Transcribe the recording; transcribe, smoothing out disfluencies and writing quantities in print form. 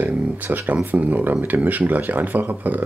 Dem Zerstampfen oder mit dem Mischen gleich einfacher.